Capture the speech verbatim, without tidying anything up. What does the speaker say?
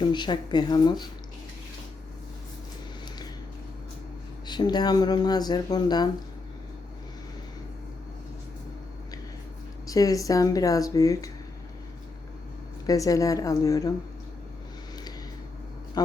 Yumuşak bir hamur. Şimdi hamurum hazır. Bundan cevizden biraz büyük bezeler alıyorum.